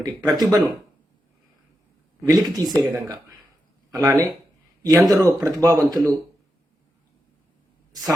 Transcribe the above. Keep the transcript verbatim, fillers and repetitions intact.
ప్రతిభను వెలికి తీసే విధంగా, అలానే ఎందరో ప్రతిభావంతులు.